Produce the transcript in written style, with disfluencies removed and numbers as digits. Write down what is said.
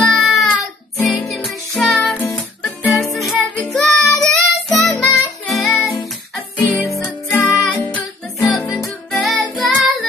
About taking a shower, but there's a heavy cloud inside my head. I feel so tired, put myself into bed.